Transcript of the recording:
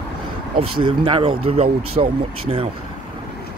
Obviously they've narrowed the road so much now.